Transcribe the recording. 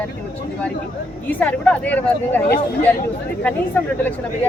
వచ్చింది వారికి. ఈసారి కూడా అదే విధంగా హైయెస్ట్ మెజారిటీ వస్తుంది. కనీసం 2 లక్షల మెజారిటీ.